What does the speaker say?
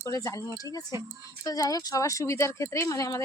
করে জানিও, ঠিক আছে? তো যাই হোক, সবার সুবিধার ক্ষেত্রেই মানে আমাদের।